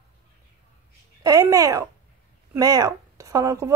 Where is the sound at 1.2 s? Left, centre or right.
Centre.